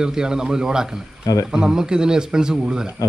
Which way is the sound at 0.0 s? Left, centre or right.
Centre.